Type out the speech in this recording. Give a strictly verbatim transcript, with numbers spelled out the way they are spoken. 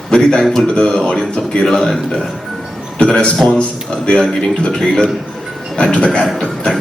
Very thankful to the audience of Kerala and uh, to the response uh, they are giving to the trailer and to the character. Thank.